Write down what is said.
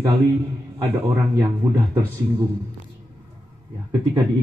Kali ada orang yang mudah tersinggung. Ya, ketika.